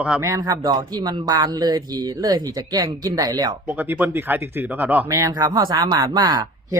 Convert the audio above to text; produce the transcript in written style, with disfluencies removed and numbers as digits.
ครับ แม่นครับ ดอกที่มันบานเลยที่จะแกงกินได้แล้ว ปกติเพิ่นสิขายถูกๆเนาะครับเนาะ แม่นครับ เฮาสามารถมาเฮ็